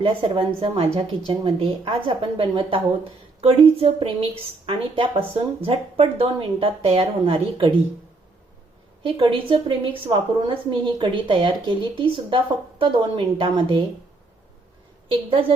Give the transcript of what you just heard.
आपल्या सर्वांचं माझ्या किचनमध्ये. आज आपण बनवत आहोत कढीचं प्रेमिक्स आणि त्यापासून झटपट 2 मिनिटात तयार होणारी कढी. हे कढीचं प्रेमिक्स वापरूनच मी ही कढी तयार केली, ती सुद्धा फक्त 2 मिनिटामध्ये. एकदा जर